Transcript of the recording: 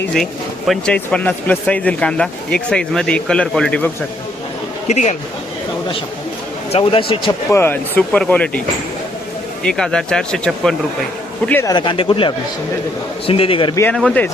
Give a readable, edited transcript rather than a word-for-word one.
Size आहे 45-50 plus size येईल कांदा. एक साईजमध्ये कलर क्वालिटी बघू शकता. किती गेला? 1456. 1456, super quality, 1456 रुपये. कुठले दादा कांदे, कुठले आपले? शिंदे दिगर. बियाणं कोणतं आहे?